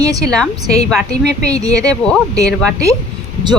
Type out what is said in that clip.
নিয়েছিলাম সেই বাটি মেপেই দিয়ে দেব 1.5 বাটি জল।